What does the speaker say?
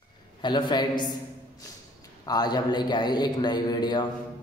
Hello friends, आज हम लेके आए एक नई वीडियो।